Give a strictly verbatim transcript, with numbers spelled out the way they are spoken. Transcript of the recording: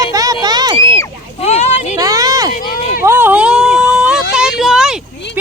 ไปไป ไป โอ้โห เต็มเลย